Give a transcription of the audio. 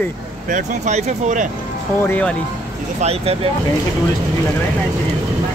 Platform 5 है 4 है? 4 ये वाली। ये तो 5 है प्लेटफॉर्म। कहीं से टूरिस्ट नहीं लग रहा है नाइजीरियन।